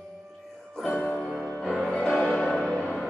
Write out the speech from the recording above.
(no speech)